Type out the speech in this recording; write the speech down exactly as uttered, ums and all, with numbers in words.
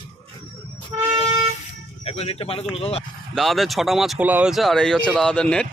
একবার নেটটা পাড়া তোলো দাদা। দাদাদের ছটা মাছ খোলা হয়েছে, আর এই হচ্ছে দাদাদের নেট।